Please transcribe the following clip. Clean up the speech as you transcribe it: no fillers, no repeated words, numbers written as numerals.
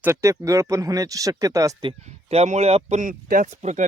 चटे गळ पण होण्याची शक्यता असते. त्यामुळे आपण त्याच प्रकारे.